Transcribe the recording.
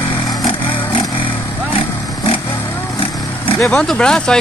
Levanta o braço aí.